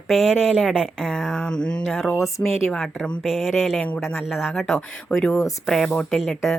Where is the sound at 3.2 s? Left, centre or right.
Centre.